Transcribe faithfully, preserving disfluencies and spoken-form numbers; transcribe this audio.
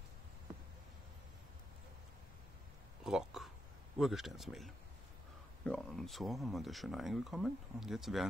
Rock, Urgesteinsmehl. Ja, und so haben wir das schön reinbekommen. Und jetzt werden